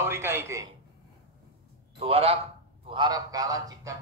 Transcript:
और कहीं कहीं। तुम्हारा काला चिट्टा।